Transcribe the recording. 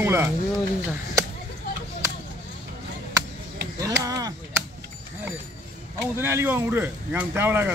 உங்களை. எல்லாம் அவங்க துணை அழிக்க வாங்க விடு, எனக்கு தேவையில்லாத.